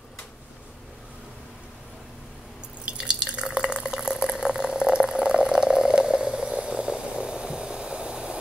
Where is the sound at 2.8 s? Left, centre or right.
Centre.